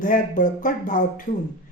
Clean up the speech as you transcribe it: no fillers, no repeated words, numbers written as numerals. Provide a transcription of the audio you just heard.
हृदयात बळकट भाव ठेवून.